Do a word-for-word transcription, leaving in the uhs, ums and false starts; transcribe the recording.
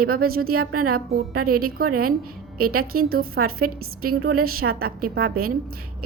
এভাবে যদি আপনারা পুরটা রেডি করেন, এটা কিন্তু পারফেক্ট স্প্রিং রোলের স্বাদ আপনি পাবেন।